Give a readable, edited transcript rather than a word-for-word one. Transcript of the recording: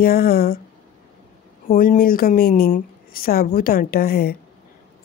यहाँ होल मील का मीनिंग साबुत आटा है।